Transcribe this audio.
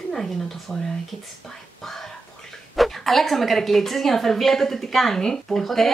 Την Άγια να το φοράει και της πάει πάρα πολύ. Αλλάξαμε καρεκλίτσες για να βλέπετε τι κάνει. Ποτέ.